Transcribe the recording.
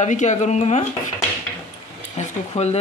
अभी क्या करूँगा मैं, इसको खोल दे।